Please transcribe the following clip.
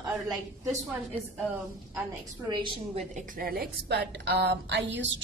Like this one is an exploration with acrylics, but I used